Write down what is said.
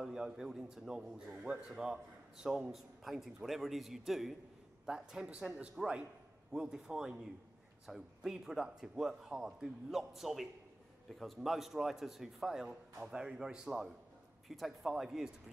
Build into novels or works of art, songs, paintings, whatever it is you do, that 10% that's great will define you. So be productive, work hard, do lots of it, because most writers who fail are very, very slow. If you take 5 years to produce